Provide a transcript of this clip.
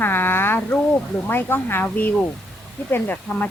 หารูปหรือไม่ก็หาวิวที่เป็นแบบธรรม